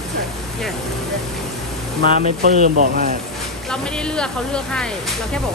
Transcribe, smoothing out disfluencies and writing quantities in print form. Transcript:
มาไม่ปลื้มบอกให้ เราไม่ได้เลือกเขาเลือกให้ เราแค่บอก